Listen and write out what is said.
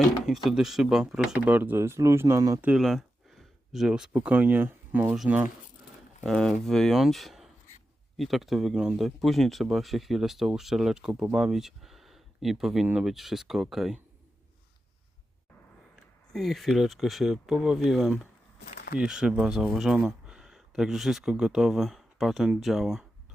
I wtedy szyba, proszę bardzo, jest luźna na tyle, że ją spokojnie można wyjąć. I tak to wygląda. Później trzeba się chwilę z tą uszczeleczką pobawić i powinno być wszystko ok. I chwileczkę się pobawiłem i szyba założona. Także wszystko gotowe, patent działa.